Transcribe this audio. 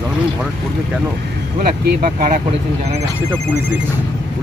জনগণ ভরাট করবে কেন? বলা কে বা কারা করেছেন জানা গেছে? সেটা পুলিশ দেখছে।